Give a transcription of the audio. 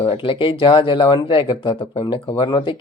એટલે કે જહાજ હલાવવાની ટ્રાય કરતો હતો, પણ એમને ખબર નહોતી.